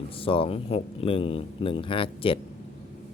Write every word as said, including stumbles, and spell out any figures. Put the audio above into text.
สองหกหนึ่งหนึ่งห้าเจ็ด